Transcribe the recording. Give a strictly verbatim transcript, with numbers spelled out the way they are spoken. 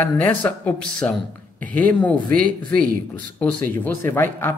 Nessa opção, remover veículos, ou seja, você vai